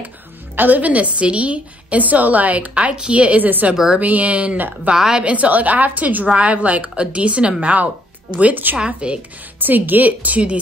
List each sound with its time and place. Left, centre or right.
0.6 s a woman's voice: right
2.7 s a woman's voice: right
4.9 s a woman's voice: centre
5.2 s a woman's voice: right
8.4 s a woman's voice: right
8.7 s speech: right
9.6 s a woman's voice: right